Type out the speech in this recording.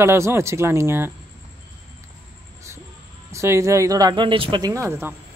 கலர்ஸும் வச்சுக்கலாம் நீங்கள். ஸோ இதோட அட்வான்டேஜ் பார்த்திங்கன்னா அதுதான்.